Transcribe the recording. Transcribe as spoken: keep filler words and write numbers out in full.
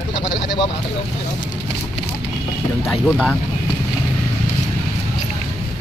Đường chạy của người ta.